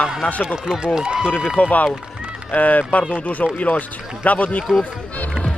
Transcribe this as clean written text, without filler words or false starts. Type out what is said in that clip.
Naszego klubu, który wychował bardzo dużą ilość zawodników.